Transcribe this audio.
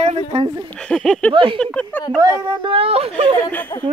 Me cansé. Voy de nuevo.